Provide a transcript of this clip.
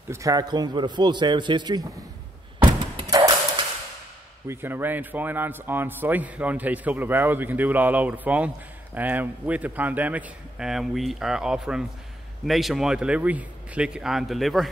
This car comes with a full service history. We can arrange finance on site. It only takes a couple of hours. We can do it all over the phone. And with the pandemic, we are offering nationwide delivery, click and deliver.